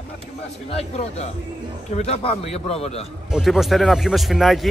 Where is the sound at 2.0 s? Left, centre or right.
Centre.